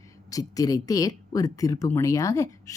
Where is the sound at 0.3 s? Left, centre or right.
Centre.